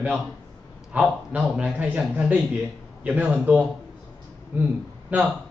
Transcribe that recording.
没有？好，那我们来看一下，你看类别有没有很多？那。